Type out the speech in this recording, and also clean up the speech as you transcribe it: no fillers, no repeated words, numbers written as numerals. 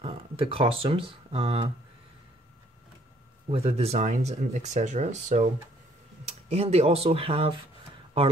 the costumes with the designs and etc. So, and they also have our